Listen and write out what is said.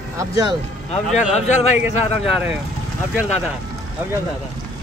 अफजल अफजल भाई के साथ हम जा रहे हैं। अफजल दादा, अफजल दादा।